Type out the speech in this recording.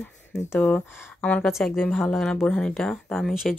তো আমার কাছে একদমই ভালো লাগে না বোরহানিটা, তো আমি সেই।